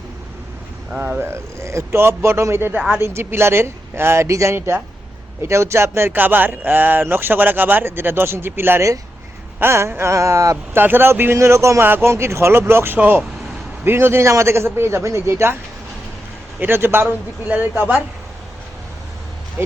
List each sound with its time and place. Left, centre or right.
0.9 s speech: right
1.3 s speech: right
9.6 s a sound: right
10.8 s speech: right
11.8 s speech: right
12.1 s speech: right
16.6 s speech: right
19.6 s speech: right